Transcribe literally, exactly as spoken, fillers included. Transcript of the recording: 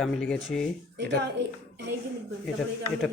আমি লিখেছি। এটা এই এই যে লিখবেন। তারপরে এটা এটা।